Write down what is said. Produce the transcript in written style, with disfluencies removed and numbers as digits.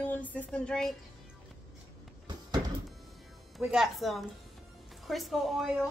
Immune system drink. We got some Crisco oil.